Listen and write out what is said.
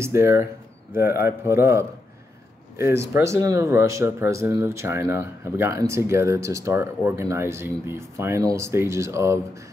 There that I put up is President of Russia, President of China have gotten together to start organizing the final stages of